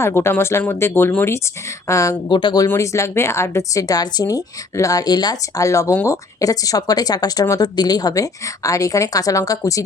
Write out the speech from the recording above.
আর গোটা মশলার মধ্যে গোলমরিচ, গোটা গোলমরিচ লাগবে, আর হচ্ছে দারচিনি আর এলাচ আর লবঙ্গ, এটা হচ্ছে সবকটাই 4-5টার মতো দিলেই হবে। আর এখানে কাঁচা লঙ্কা কুচি।